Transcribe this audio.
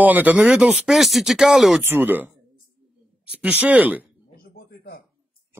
Та не видно, в спешці тікали отсюда. Спішили. Може бути і так.